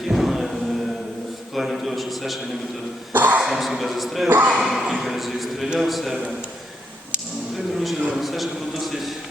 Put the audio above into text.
В плані того, що Саша нібито сам себе застрелив, кілька разів стріляв в себе. Повірте мені, що Саша був досить.